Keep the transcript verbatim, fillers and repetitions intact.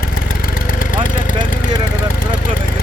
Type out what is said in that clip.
Ancak belli bir yere kadar traktörle.